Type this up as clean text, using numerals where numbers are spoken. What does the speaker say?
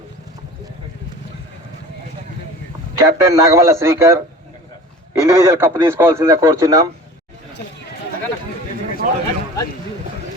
Captain Nagamalla Srikar individual cup తీసుకోవాల్సిందిగా కోరుచున్నాం.